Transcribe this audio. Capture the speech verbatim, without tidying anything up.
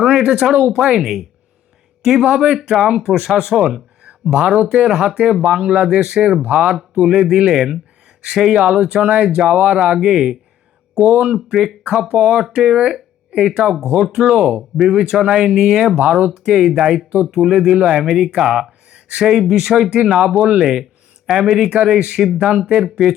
কারণ এটা ছাড়া উপায় নেই। কিভাবে ট্রাম্প প্রশাসন ভারতের হাতে বাংলাদেশের ভার তুলে দিলেন, সেই আলোচনায় যাওয়ার আগে কোন প্রেক্ষাপটে এটা ঘটল বিবেচনায় নিয়ে ভারতকে এই দায়িত্ব তুলে দিল আমেরিকা, সেই বিষয়টি না বললে আমেরিকার এই সিদ্ধান্তের পেছনে।